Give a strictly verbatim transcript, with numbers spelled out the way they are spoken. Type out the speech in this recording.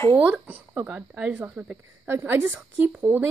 Hold. Oh god, I just lost my pick. I just keep holding.